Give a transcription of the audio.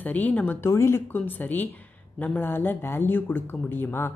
சரி, நம்ம தொழிலுக்கும் சரி, நம்மளால் வேல்யூ கொடுக்க முடியுமா?